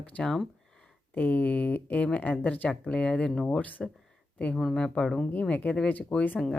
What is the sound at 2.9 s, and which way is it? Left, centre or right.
Speech, left.